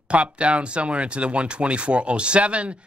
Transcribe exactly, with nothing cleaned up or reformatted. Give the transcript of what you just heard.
Pop down somewhere into the one twenty-four oh seven.